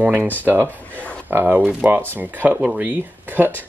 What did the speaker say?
Morning stuff. We bought some cutlery.